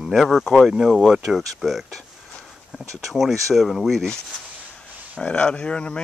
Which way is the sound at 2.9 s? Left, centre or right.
Centre.